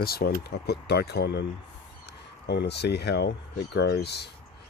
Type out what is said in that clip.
This one, I put daikon in. I want to see how it grows.